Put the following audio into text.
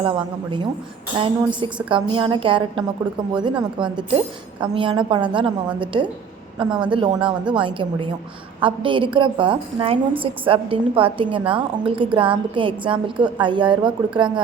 வாங்க முடியும். 916 கம்மியான கேரட் நம்ம கொடுக்கும்போது நமக்கு வந்துட்டு கம்மியான பணம் தான் நம்ம வந்து லோனாக வந்து வாங்கிக்க முடியும். அப்படி இருக்கிறப்ப 916 அப்படின்னு பார்த்தீங்கன்னா உங்களுக்கு கிராமுக்கு எக்ஸாம்பிளுக்கு 5000 ரூபா கொடுக்குறாங்க.